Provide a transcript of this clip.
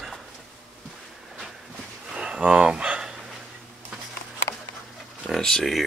Let's see here.